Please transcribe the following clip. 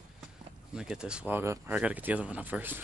I'm gonna get this log up. I gotta get the other one up first.